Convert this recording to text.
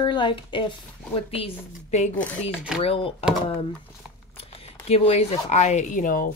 Like if with these drill giveaways, if I, you know,